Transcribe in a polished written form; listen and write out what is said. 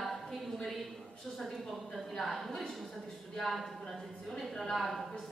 Che i numeri sono stati un po' buttati là, i numeri sono stati studiati con attenzione, tra l'altro.